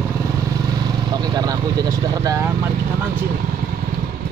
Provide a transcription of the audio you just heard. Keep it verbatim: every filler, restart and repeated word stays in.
Oke, karena hujannya sudah reda, mari kita mancing.